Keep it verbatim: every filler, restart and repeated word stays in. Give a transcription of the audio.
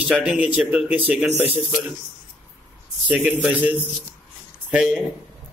Starting ये chapter के second passage पर, सेकंड पैसेज है ये।